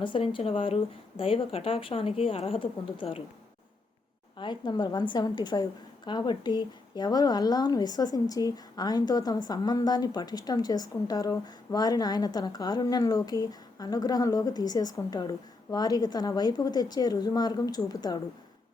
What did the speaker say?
అనుసరించిన వారు దైవ కటాక్షానికి అర్హత పొందుతారు. ఆయత్ నంబర్ 175. కాబట్టి ఎవరు అల్లాహ్ను విశ్వసించి ఆయనతో తమ సంబంధాన్ని పటిష్టం చేసుకుంటారో వారిని ఆయన తన కారుణ్యంలోకి, అనుగ్రహంలోకి తీసేసుకుంటాడు. వారికి తన వైపుకు తెచ్చే రుజుమార్గం చూపుతాడు.